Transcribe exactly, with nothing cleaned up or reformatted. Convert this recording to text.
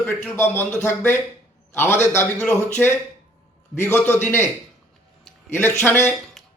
Petrol pump বন্ধ থাকবে। আমাদের দাবিগুলো হচ্ছে, বিগত দিনে ইলেকশানে।